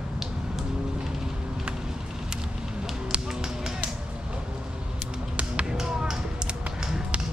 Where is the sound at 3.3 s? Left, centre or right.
Centre.